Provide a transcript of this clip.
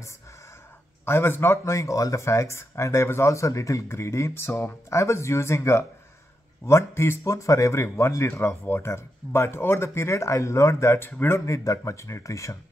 I was not knowing all the facts and I was also a little greedy, so I was using 1 teaspoon for every 1 liter of water. But over the period, I learned that we don't need that much nutrition.